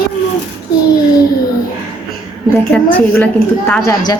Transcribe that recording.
দেখাচ্ছি, এগুলা কিন্তু তাজা।